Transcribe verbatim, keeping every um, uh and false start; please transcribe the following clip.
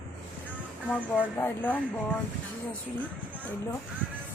আমার বররা এলো, বর, পিসি শাশুড়ি এলো।